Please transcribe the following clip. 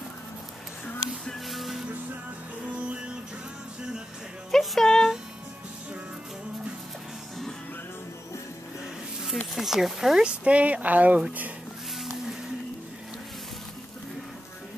Tisha! This is your first day out.